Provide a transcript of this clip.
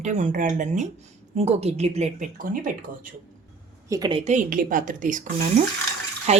ఉండ్రాళ్ళన్నీ ఇంకొక ఇడ్లీ ప్లేట్ పెట్టుకొని పెట్టుకోవచ్చు. ఇక్కడైతే ఇడ్లీ పాత్ర తీసుకున్నాను. హై.